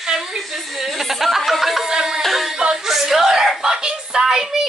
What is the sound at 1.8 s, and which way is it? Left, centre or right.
Music, centre.